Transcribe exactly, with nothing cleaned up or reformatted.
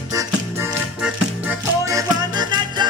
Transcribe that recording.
Poi quando.